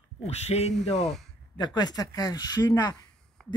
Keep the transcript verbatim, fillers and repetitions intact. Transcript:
Uscendo da questa cascina.